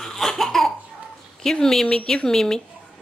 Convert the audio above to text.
Give Mimi, give Mimi.